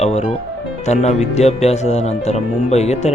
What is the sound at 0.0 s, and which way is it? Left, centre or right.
Music, left.